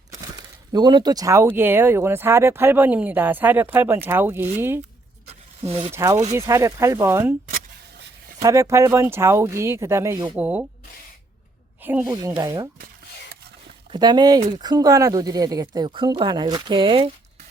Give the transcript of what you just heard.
요거는 또 자옥이에요. 요거는 408번입니다. 408번 자옥이. 여기 자옥이 408번. 408번 자옥이. 그 다음에 요거 행복인가요? 그 다음에 여기 큰 거 하나 놓드려야 되겠어요. 큰 거 하나 이렇게.